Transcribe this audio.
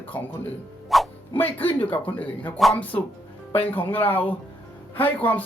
ของคนอื่น ไม่ขึ้นอยู่กับคนอื่นครับ ความสุขเป็นของเรา ให้ความ